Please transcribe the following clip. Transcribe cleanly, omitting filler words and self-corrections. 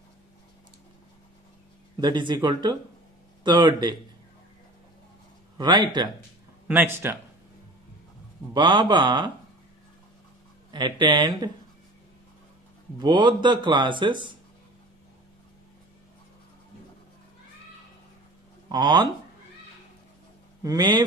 That is equal to third day. Right. Next, Baba attend both the classes on May.